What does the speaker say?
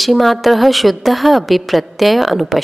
मात्रः शुद्धः अपि प्रत्यय।